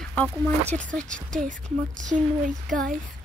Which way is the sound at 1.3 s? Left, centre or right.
Right.